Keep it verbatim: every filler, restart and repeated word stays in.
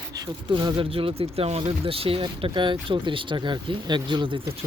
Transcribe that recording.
সত্তর হাজার জলতিতে আমাদের দেশে এক টাকায় চৌত্রিশ টাকা আর কি, এক জলতিতে।